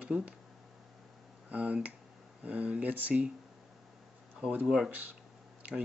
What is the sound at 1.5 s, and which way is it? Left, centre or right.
Speech, right.